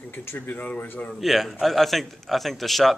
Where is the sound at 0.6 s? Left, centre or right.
Left.